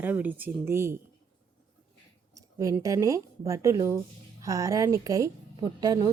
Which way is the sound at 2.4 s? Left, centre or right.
Centre.